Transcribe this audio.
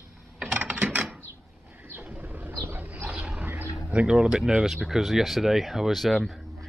I think they're all a bit nervous because yesterday I was